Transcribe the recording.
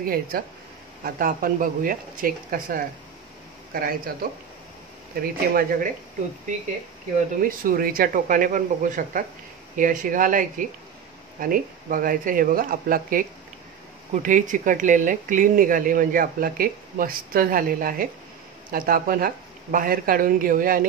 घ्यायचं. आता आपण बघूया चेक कसा करायचा तो. तर इथे माझ्याकडे टूथपिक आहे किंवा तुम्ही सुरीच्या टोकाने पण बघू शकता. ही अशी घालायची आणि बघायचं. हे बघा, आपला केक कुठेही चिकटलेला नाही, क्लीन निघाली, म्हणजे आपला केक मस्त झालेला आहे. आता आपण हा बाहेर काढून घेऊया आणि.